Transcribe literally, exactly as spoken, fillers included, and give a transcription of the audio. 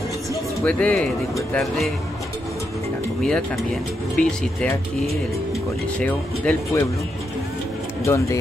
Después de disfrutar de la comida, también visité aquí el Coliseo del Pueblo, donde